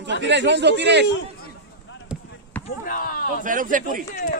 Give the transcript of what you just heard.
Honzo, ty jdeš, Honzo, ty jdeš! Dobře, dobře, Kury.